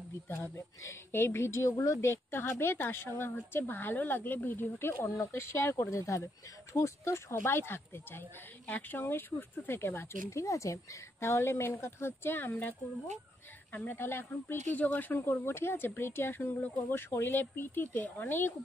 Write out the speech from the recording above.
দিতে হবে। এই ভিডিওগুলো দেখতে হবে, তার সঙ্গে হচ্ছে ভালো লাগলে ভিডিওটি অন্যকে শেয়ার করে দিতে হবে। সুস্থ সবাই থাকতে চাই, একসঙ্গে সুস্থ থেকে বাঁচুন, ঠিক আছে? তাহলে মেন কথা হচ্ছে আমরা তাহলে এখন প্রীতি যোগাসন করব, ঠিক আছে? প্রীতি আসনগুলো করব। শরীরে পিঠিতে অনেক।